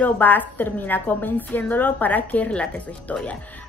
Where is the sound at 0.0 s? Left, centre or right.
Left.